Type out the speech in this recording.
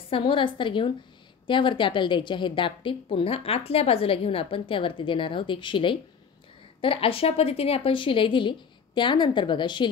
समोर अस्तर घेऊन त्यावरती आपल्याला द्यायची आहे दापटी, पुन्हा आतल्या बाजूला घेऊन आपण त्यावरती देणार आहोत एक शिलाई. तर अशा पद्धतीने आपण शिलाई दिली. त्यानंतर बघा, शिलाई.